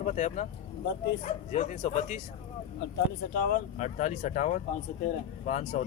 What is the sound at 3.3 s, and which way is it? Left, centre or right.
Speech, left.